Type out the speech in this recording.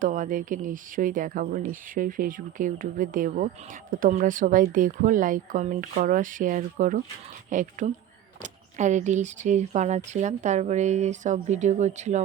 তোমাদেরকে নিশ্চয়ই দেখাবো, নিশ্চয়ই ফেসবুকে ইউটিউবে দেবো। তো তোমরা সবাই দেখো, লাইক কমেন্ট করো আর শেয়ার করো একটু। আর রিলস টিলস বানাচ্ছিলাম, তারপরে এই সব ভিডিও করছিল।